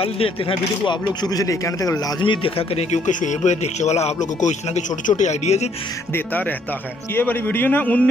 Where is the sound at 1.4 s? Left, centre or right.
Left.